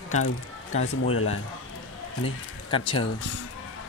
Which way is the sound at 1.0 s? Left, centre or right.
Left.